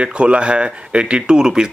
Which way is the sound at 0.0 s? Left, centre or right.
Right.